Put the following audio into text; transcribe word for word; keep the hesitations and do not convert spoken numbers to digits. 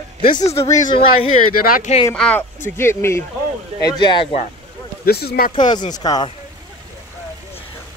This is the reason right here that I came out to get me a Jaguar. This is my cousin's car.